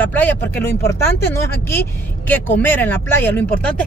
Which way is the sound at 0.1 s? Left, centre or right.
Centre.